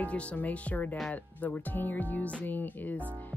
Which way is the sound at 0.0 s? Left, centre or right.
Left.